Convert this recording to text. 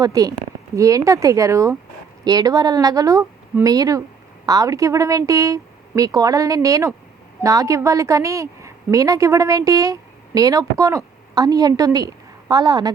ఏంటత్తయ్య గారు, 7 వారాల నగలు మీరు ఆవిడకి ఇవ్వడం ఏంటి? మీ కోడల్ని నేను నాకు ఇవ్వాలి కానీ మీనాకి ఇవ్వడం ఏంటి? నేను ఒప్పుకోను అని అంటుంది. అలా.